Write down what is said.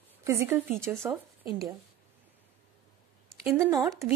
Physical features of India. In the north, we